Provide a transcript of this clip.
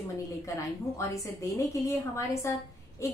Money लेकर आई हूँ और इसे देने के लिए हमारे साथ एक।